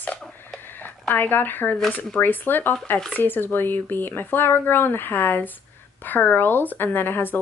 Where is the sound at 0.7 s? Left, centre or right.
Left.